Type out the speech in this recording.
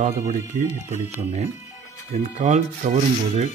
வராதபடிக்கு இப்படி சொன்னேன். என் கால் தவறும்போது.